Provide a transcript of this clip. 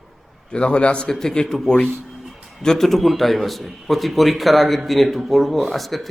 যে তাহলে আজকের থেকে একটু পড়ি, যতটুকুন টাইম আছে, প্রতি পরীক্ষার আগের দিন একটু পড়বো, আজকের।